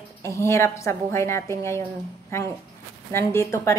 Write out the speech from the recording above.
Hirap sa buhay natin ngayon, nandito pa.